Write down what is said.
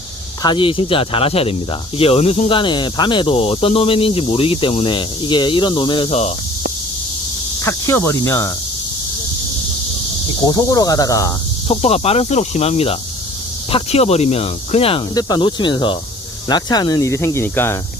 파지 진짜 잘 하셔야 됩니다. 이게 어느 순간에 밤에도 어떤 노면인지 모르기 때문에 이게 이런 노면에서 탁 튀어버리면 고속으로 가다가 속도가 빠를수록 심합니다. 팍 튀어버리면 그냥 핸들바 놓치면서 낙차하는 일이 생기니까.